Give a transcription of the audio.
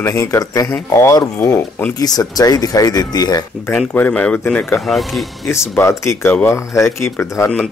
नहीं करते हैं और वो उनकी सच्चाई दिखाई देती है। बहन कुमारी मायावती ने कहा कि इस बात की गवाह है कि प्रधानमंत्री।